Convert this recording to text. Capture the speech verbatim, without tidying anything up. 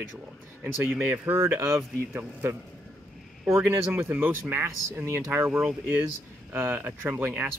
And so you may have heard of the, the, the organism with the most mass in the entire world is uh, a trembling aspen.